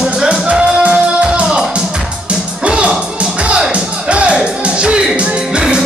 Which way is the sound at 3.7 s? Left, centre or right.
Right.